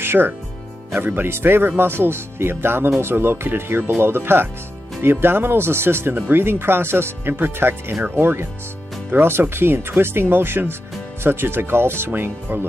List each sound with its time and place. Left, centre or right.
0.0 s music: right
0.9 s speech: right